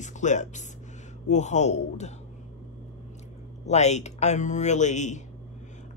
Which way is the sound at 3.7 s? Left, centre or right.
Left.